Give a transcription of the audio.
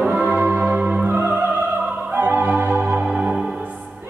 (no speech)